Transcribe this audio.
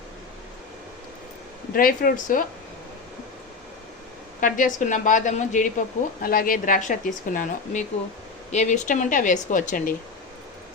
Dry fruits cut చేసుకున్న బాదము, జీడిపప్పు, అలాగే ద్రాక్ష తీసుకున్నాను. మీకు ఏవి ఇష్టం ఉంటే అవి వేసుకోవచ్చండి.